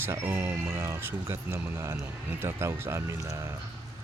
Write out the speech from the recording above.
O mga sugat na mga ano, yung tinatawag sa amin na.